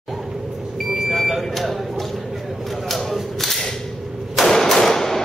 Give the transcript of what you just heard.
He's not loaded up.